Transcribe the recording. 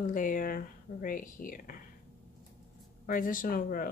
Layer right here, or additional row.